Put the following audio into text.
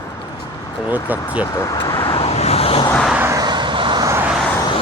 Owocach keto.